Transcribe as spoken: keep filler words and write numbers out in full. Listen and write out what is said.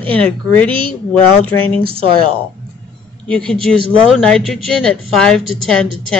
In a gritty, well-draining soil. You could use low nitrogen at five to ten to ten.